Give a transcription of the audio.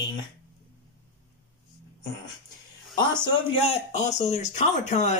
Also, there's Comic-Con.